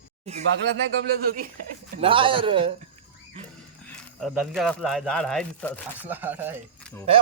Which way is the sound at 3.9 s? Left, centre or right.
Centre.